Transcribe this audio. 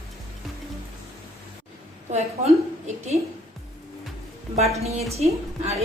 তো এখন একটি বাটি নিয়েছি, আর